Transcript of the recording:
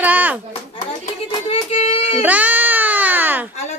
Ra. Ala, dikit, dikit. Ra. Ala.